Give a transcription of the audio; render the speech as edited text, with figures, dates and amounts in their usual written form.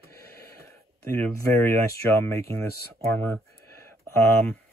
They did a very nice job making this armor.